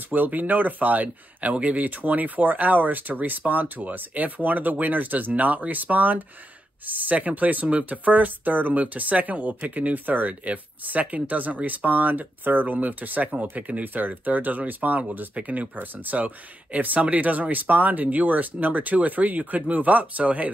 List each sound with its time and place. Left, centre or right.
0.1 s speech: right